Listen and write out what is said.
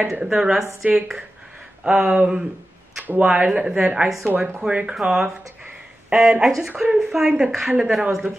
The rustic one that I saw at Coricraft, and I just couldn't find the color that I was looking.